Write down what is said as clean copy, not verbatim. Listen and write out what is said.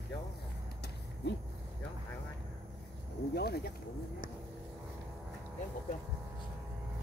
Gió. Ừ? Gió ai? Ủa, gió này chắc bụng nó. Kéo hụt đâu.